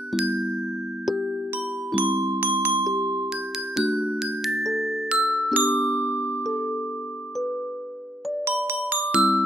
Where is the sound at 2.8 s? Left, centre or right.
Centre.